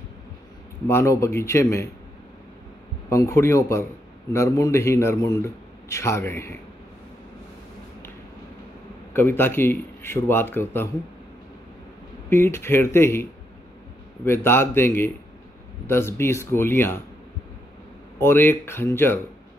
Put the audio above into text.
मानो बगीचे में पंखुड़ियों पर नरमुंड ही नरमुंड छा गए हैं। कविता की शुरुआत करता हूँ। पीठ फेरते ही वे दाग देंगे 10-20 गोलियां और एक खंजर।